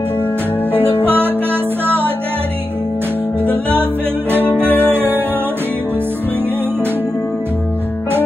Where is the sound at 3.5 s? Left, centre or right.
Right.